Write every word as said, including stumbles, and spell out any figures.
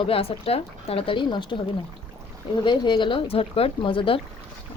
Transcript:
তবে আচারটা তাড়াতাড়ি নষ্ট হবে না। এভাবেই হয়ে গেল ঝটপট মজাদার।